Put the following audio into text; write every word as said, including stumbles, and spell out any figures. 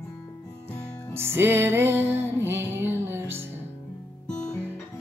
I'm sitting here nursing.